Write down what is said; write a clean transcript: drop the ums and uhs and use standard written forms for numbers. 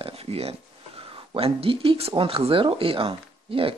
في Un، وعندي x entre 0 et 1، ياك؟